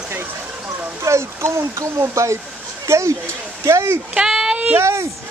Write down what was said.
Kate, come on, come on, babe. Kate, Kate, Kate! Kate.